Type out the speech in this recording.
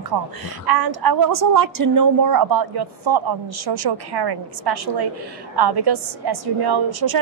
Kong. And I would also like to know more about your thought on social caring, especially because, as you know, social